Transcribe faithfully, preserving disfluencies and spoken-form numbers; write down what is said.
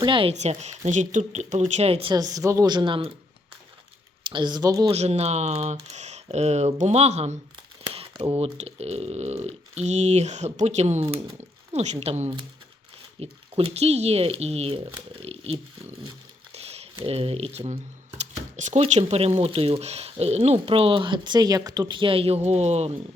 Значить, тут виходить зволожена, зволожена е, бумага. От, е, і потім, ну, в общем, там і кульки є, і, і е, этим, скотчем перемотую. Е, Ну, про це, як тут я його.